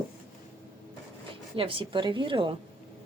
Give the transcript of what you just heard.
Я всі перевірила.